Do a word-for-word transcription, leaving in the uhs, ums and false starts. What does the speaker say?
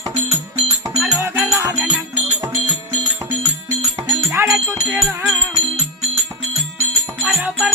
அரோகராகணம். என் வேலை குத்திரம். பர.